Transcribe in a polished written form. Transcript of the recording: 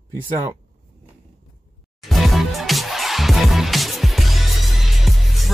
Peace out.